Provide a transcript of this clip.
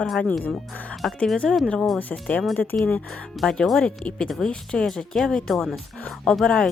Організму, активізує нервову систему дитини, бадьорить і підвищує життєвий тонус. Обирають.